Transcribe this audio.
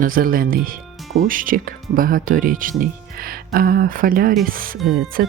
Зелений кущик багаторічний, а фаляріс – це